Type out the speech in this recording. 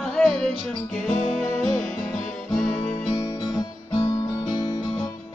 है रेशम के।